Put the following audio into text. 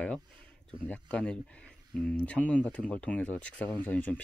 좀 약간의 창문 같은 걸 통해서 직사광선이 좀.